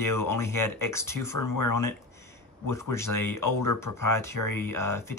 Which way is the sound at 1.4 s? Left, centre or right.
Left.